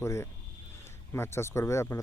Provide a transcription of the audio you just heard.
করে মাছ চাষ করবে। আপনারা।